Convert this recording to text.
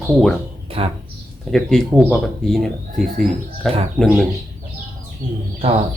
คู่นะ ครับ ถ้าจะตีคู่ก็ตีเนี่ย44 ครับ 11 ก็